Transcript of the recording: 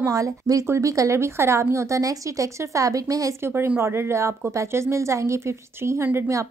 कमाल है, बिल्कुल भी कलर भी ख़राब नहीं होता। नेक्स्ट ये टेक्सचर फैब्रिक में है, इसके ऊपर एम्ब्रॉयडर्ड आपको पैचेस मिल जाएंगे। 5300 में आपको।